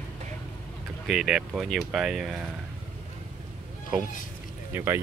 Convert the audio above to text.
Cực kỳ đẹp với nhiều cây khủng, nhiều cây.